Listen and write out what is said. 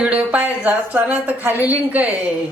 Video पाहायचा असला ना तर खाली लिंक आहे.